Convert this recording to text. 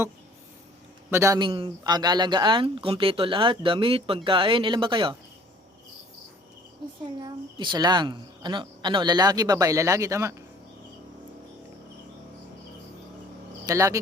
Madaming ag-alagaan, kumpleto lahat, damit, pagkain. Ilan ba kayo? Isa lang. Isa lang. Ano, lalaki, babae, lalaki, tama. Lalaki.